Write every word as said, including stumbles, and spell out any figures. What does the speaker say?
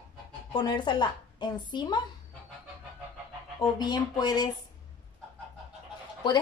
Ponérsela encima o bien puedes, puedes.